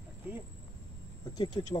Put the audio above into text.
Aqui? Aqui, aqui, tilápia.